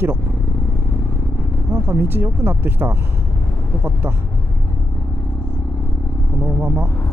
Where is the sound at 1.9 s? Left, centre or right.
Right.